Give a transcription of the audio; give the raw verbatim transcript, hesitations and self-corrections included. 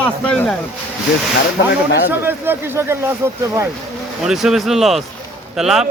রাস্তাই নাই। উনিশশো বেচলেও কৃষকের লস হচ্ছে ভাই। উনিশশো বেচলে লস, তা লাভ।